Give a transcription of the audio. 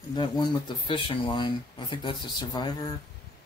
That one with the fishing line, I think that's a Survivor.